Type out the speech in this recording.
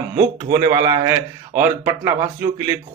मुक्त होने वाला है और पटना वासियों के लिए।